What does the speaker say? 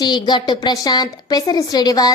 Gattu Prashanth, పెసరి Srinivas.